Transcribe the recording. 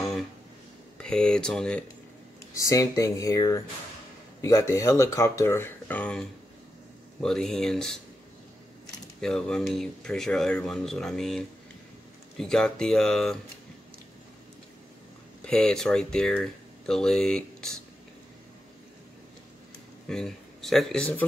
Pads on it. Same thing here. You got the helicopter, well, the hands. Yeah, I mean, pretty sure everyone knows what I mean. You got the pads right there, the legs. I mean, it's